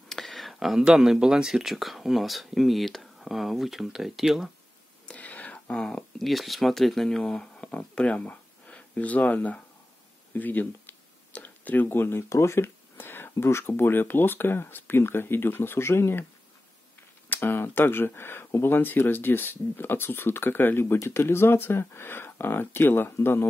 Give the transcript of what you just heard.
Данный балансирчик у нас имеет вытянутое тело. Если смотреть на него прямо, визуально виден треугольный профиль. Брюшко более плоское, спинка идет на сужение. Также у балансира здесь отсутствует какая-либо детализация. Тело данного